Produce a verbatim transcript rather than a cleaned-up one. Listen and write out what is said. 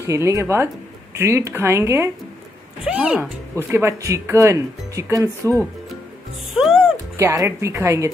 खेलने के बाद ट्रीट खाएंगे। हाँ, उसके बाद chicken chicken soup soup carrot भी खाएंगे।